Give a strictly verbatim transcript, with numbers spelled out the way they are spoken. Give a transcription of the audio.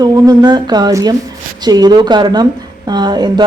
തോന്നുന്ന കാര്യം ചെയ്തു. കാരണം എന്താ.